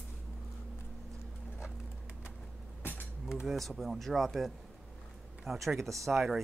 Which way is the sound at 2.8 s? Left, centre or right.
Left.